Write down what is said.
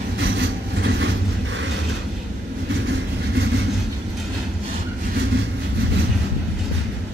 (no speech)